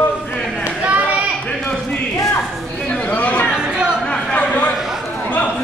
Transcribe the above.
Got it. Bend those knees. Bend those knees.